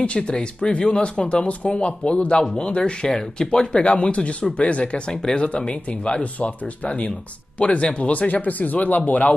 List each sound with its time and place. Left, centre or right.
0.0 s speech: left